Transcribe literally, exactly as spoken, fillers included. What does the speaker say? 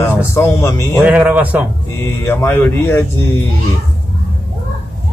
Não, só uma minha. Ou é regravação? E a maioria é de...